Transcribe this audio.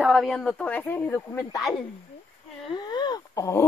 Estaba viendo todo ese documental. Oh.